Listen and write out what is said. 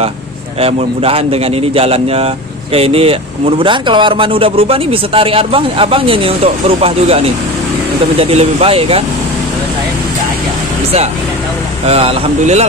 Mudah-mudahan dengan ini jalannya kayak ini, mudah-mudahan kalau Arman udah berubah nih bisa tarik abangnya nih untuk berubah juga nih, untuk menjadi lebih baik kan? Kalau saya bisa aja. Bisa. Alhamdulillah.